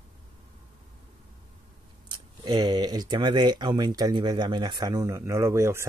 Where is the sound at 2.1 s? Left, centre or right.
Centre.